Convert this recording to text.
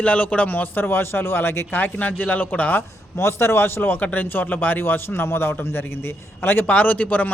జిల్లాలో కూడా మోస్తరు వర్షాలు, అలాగే కాకినాడ జిల్లాలో కూడా మోస్తరు వర్షాలు 1-2 చోట్ల భారీ వర్షం నమోదవటం జరిగింది. అలాగే పార్వతీపురం